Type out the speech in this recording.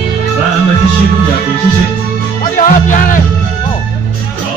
来，我们继续录下，谢谢。我你好边嘞。